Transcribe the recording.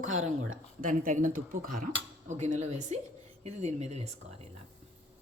కారం కూడా దానికి తగినంత ఉప్పు కారం ఒక గిన్నెలో వేసి ఇది దీని మీద వేసుకోవాలి ఇలా.